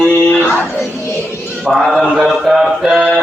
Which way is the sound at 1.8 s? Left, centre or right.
Centre.